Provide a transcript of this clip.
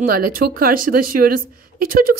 Bunlarla çok karşılaşıyoruz. Çocuk